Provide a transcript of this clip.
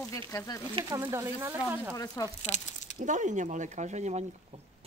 I czekamy dalej na lekarza. Bolesławca. Dalej nie ma lekarza, nie ma nikogo.